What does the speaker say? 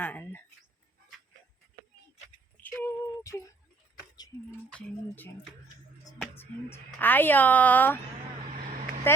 Ching, ching, ching, ching, ching, ching, ching. Ayo!